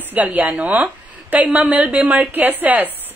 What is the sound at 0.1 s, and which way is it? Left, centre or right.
A woman's voice, right.